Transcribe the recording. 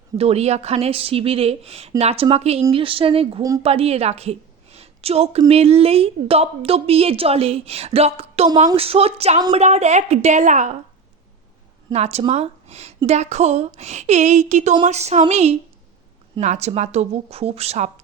দরিয়া খানের শিবিরে নাচমাকে ইংলিশে ঘুম পাড়িয়ে রাখে। চোখ মেললেই দপদপিয়ে জ্বলে রক্ত মাংস চামড়ার এক ডেলা। নাচমা, দেখো, এই কি তোমার স্বামী? নাচমা তবু খুব সাবধানে।